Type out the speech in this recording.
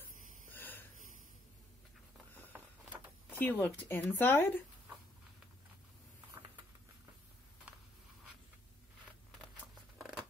He looked inside.